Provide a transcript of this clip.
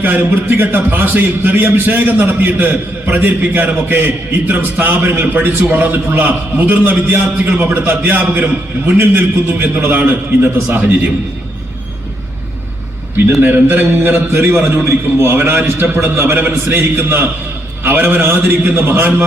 വൃത്തികെട്ട ഭാഷയിൽ തെറിയഭിഷേകം നടത്തിയിട്ട് പ്രചരിപ്പിക്കാനുമൊക്കെ ഇത്തരം സ്ഥാപനങ്ങൾ പഠിച്ചു വളർന്നിട്ടുള്ള മുതിർന്ന വിദ്യാർത്ഥികളും അവിടുത്തെ അധ്യാപകരും മുന്നിൽ നിൽക്കുന്നു എന്നുള്ളതാണ് ഇന്നത്തെ സാഹചര്യം. പിന്നെ നിരന്തരം ഇങ്ങനെ തെറി പറഞ്ഞുകൊണ്ടിരിക്കുമ്പോൾ അവനാൽ ഇഷ്ടപ്പെടുന്ന, അവനവൻ സ്നേഹിക്കുന്ന, അവനവൻ ആദരിക്കുന്ന മഹാന്മാർ.